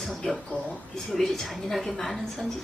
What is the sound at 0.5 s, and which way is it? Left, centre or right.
Speech, left.